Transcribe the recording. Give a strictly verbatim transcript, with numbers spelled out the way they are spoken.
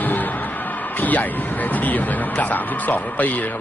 พี่ใหญ่ในทีมเลยครับสามสิบสองปีเลยครับ